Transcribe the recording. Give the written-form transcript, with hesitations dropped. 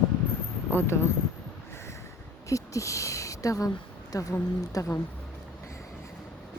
Odur. Getdik. Davam, davam, davam.